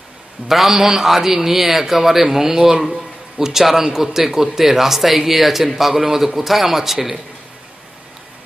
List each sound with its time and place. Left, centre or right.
0.5 s speech: centre
2.9 s a sound: centre
3.6 s speech: centre